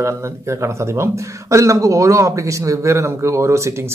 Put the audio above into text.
കാണാൻ സാധ്യമാകും. അതിൽ നമുക്ക് ഓരോ ആപ്ലിക്കേഷൻ വെവ്വേറെ നമുക്ക് ഓരോ സെറ്റിംഗ്സ്.